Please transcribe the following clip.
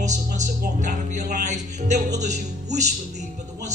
The ones that walked out of your life. There were others you wish would leave, but the ones